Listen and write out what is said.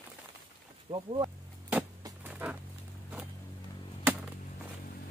20.